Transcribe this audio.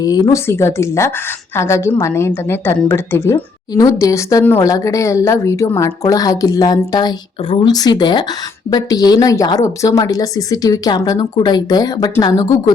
ಏನೂ ಸಿಗೋದಿಲ್ಲ. ಹಾಗಾಗಿ ಮನೆಯಿಂದನೇ ತಂದ್ಬಿಡ್ತೀವಿ. ಇನ್ನು ದೇವಸ್ಥಾನ ಒಳಗಡೆ ಎಲ್ಲ ವಿಡಿಯೋ ಮಾಡ್ಕೊಳ್ಳೋ ಹಾಗಿಲ್ಲ ಅಂತ ರೂಲ್ಸ್ ಇದೆ. ಬಟ್ ಏನೋ ಯಾರು ಅಬ್ಸರ್ವ್ ಮಾಡಿಲ್ಲ. CCTV ಕ್ಯಾಮ್ರಾನು ಕೂಡ ಇದೆ. ಬಟ್ ನನಗೂ.